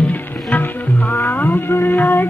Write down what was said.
एक ख्वाब।